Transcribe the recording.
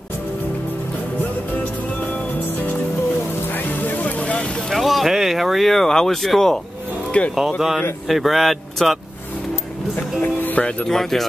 Hey, how are you? How was school? Good. All done. Good. Hey, Brad, what's up? Brad doesn't like to.